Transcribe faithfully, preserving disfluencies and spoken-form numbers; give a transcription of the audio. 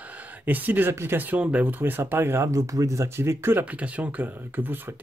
Et si les applications, ben, vous trouvez ça pas agréable, vous pouvez désactiver que l'application que, que vous souhaitez.